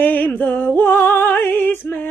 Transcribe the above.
Came the wise men.